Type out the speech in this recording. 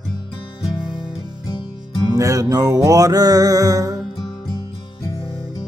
There's no water.